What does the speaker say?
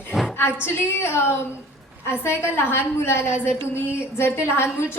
Actually असं एका लहान मुलाला जर ते लहान मूल.